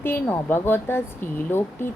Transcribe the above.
নবাগতা স্ত্রীলোকটি।